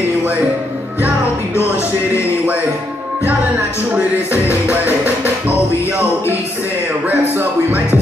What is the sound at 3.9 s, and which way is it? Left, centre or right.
Music, right.